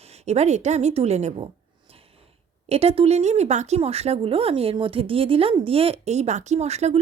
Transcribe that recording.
এবার এটা আমি তুলে নেব। এটা তুলে নিয়ে আমি বাকি মশলাগুলো আমি এর মধ্যে দিয়ে দিলাম। দিয়ে এই বাকি মশলাগুলো।